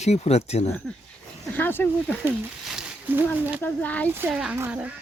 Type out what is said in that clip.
সেই ফুরাচ্ছে না। হাসি ফুটো তোমার বেটা যাইছে আমার।